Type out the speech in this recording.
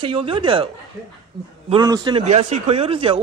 Şey oluyor ya. Bunun üstüne beyaz şey koyuyoruz ya.